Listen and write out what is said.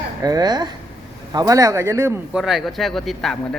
เข้ามาแล้วก็อย่าลืมกดไลค์กดแชร์กดติดตามกัน